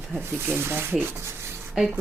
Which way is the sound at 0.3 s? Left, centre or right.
Right.